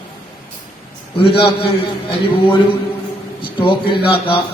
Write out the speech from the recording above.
ഒരു ചാക്ക് അരി പോലും സ്റ്റോക്കില്ലാത്ത.